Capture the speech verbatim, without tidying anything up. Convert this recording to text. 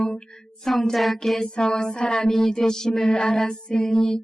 성자께서 사람이 되심을 알았으니.